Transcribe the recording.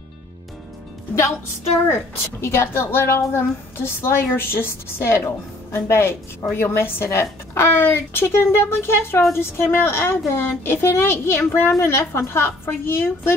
Don't stir it. You got to let all them just layers just settle and bake, or you'll mess it up. Our chicken and dumpling casserole just came out of the oven. If it ain't getting brown enough on top for you, flip